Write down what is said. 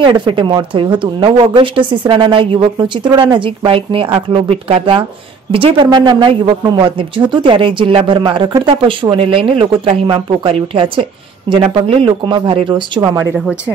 અડફેટે મોત થયું હતું. 9 ઓગસ્ટ સિસરાણાના યુવકનું ચિત્રોડા નજીક બાઇકને આખલો ભીટકાતા વિજય પરમાર નામના યુવકનું મોત નીપજ્યું હતું. ત્યારે જિલ્લાભરમાં રખડતા પશુઓને લઈને લોકો ત્રાહિમામ પોકારી ઉઠ્યા છે, જેના પગલે લોકોમાં ભારે રોષ જોવા મળી રહ્યો છે.